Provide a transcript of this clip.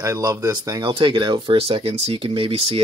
I love this thing. I'll take it out for a second so you can maybe see